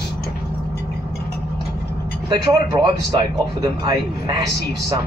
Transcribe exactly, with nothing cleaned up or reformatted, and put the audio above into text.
They try to bribe the state, offer them a massive sum.